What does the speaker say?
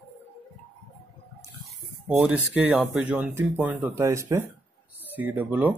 और इसके यहाँ पे जो अंतिम पॉइंट होता है इस पे COO।